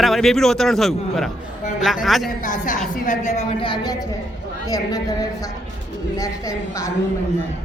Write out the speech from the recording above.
બરાબર, બેબીનું અવતરણ થયું, બરાબર. એટલે આજ પાછા આશીર્વાદ લેવા માટે આવ્યા છે કે એમના ઘરે નેક્સ્ટ ટાઈમ પારણું બંધાય.